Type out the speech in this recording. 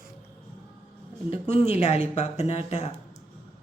എന്റെ കുഞ്ഞിലാളിപ്പാപ്പനാട്ടാ.